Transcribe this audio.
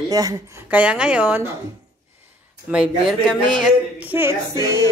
Yan. Kaya ngayon, may beer kami at KFC.